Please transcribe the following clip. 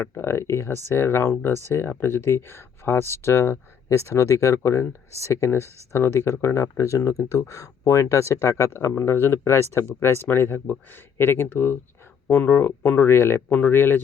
এ আছে, রাউন্ড আছে। আপনি যদি ফার্স্ট স্থান অধিকার করেন, সেকেন্ড স্থান অধিকার করেন, আপনার জন্য কিন্তু পয়েন্ট আছে, টাকা আপনার জন্য প্রাইস থাকবে, প্রাইস মানি থাকবো। এটা কিন্তু 15 রিয়ালে, 15 রিয়ালে।